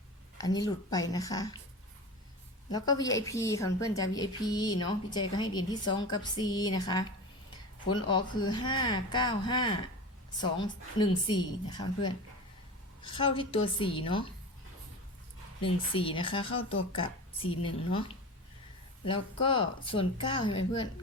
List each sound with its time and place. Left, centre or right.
0.3 s speech: centre
2.6 s speech: centre
15.6 s speech: centre